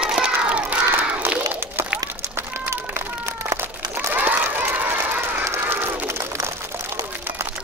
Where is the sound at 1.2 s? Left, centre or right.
Right.